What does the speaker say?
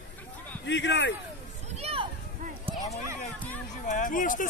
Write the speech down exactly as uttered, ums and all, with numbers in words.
Igraj! Samo igraj ti, uživaj, ajmo. Čuješ šta